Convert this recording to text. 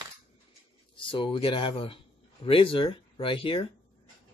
So we gotta have a razor right here.